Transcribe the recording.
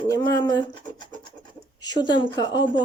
Nie mamy. Siódemka obok.